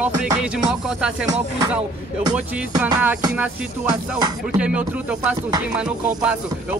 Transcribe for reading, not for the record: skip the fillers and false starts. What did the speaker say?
Mó freguês de mó cota, cê é mó cuzão. Eu vou te explanar aqui na situação, porque meu truta eu faço rima no compasso. Eu